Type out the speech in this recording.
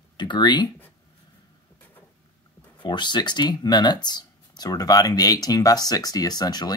Degree for 60 minutes. So we're dividing the 18 by 60 essentially.